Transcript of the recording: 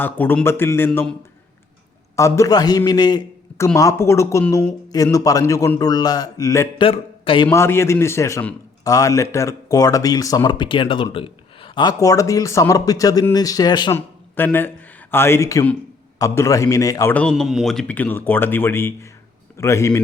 ആ കുടുംബത്തിൽ നിന്നും അബ്ദുൾ റഹീമിനെ മാപ്പ് കൊടുക്കുന്നു എന്ന് പറഞ്ഞുകൊണ്ടുള്ള ലെറ്റർ കൈമാറിയതിന് ശേഷം ആ ലെറ്റർ കോടതിയിൽ സമർപ്പിക്കേണ്ടതുണ്ട്. ആ കോടതിയിൽ സമർപ്പിച്ചതിന് ശേഷം തന്നെ ആയിരിക്കും അബ്ദുൾ റഹീമിനെ അവിടെ നിന്നും മോചിപ്പിക്കുന്നത്, കോടതി വഴി റഹീമിനെ.